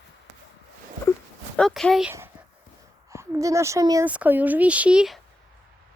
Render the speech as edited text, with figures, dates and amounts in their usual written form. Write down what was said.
Okej. Gdy nasze mięsko już wisi.